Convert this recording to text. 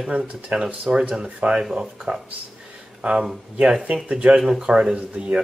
The Ten of Swords and the Five of Cups. Yeah, I think the Judgment card is the